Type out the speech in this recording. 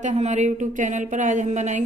हमारे YouTube channel पर आज हम बनाएंगे।